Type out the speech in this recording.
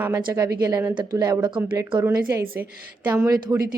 मामाच्या गावी गेल्यानंतर तुला एवढं कंप्लीट करूनच यायचं आहे. त्यामुळे थोडी ती.